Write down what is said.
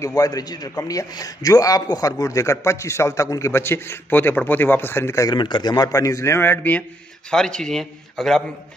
वाहिद registered company है जो आपको खरगोश देकर 25 साल तक उनके बच्चे पोते पड़पोते वापस खरीदने का एग्रीमेंट करते हैं। हमारे पास New Zealand white भी हैं, सारी चीज़ें हैं। अगर आप।